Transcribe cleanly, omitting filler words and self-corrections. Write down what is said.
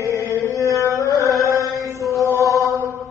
Eleison.